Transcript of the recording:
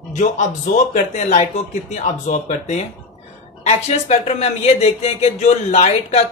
जो अब्जॉर्ब करते हैं लाइट को कितनी अब्जॉर्ब करते हैं। एक्शन स्पेक्ट्रम में हम ये देखते हैं कि जो लाइट का